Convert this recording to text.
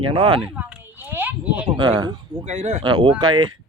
หยังน้อนี่ โอ้ ต้มไก่ อูไก่เด้อ เออ อูไก่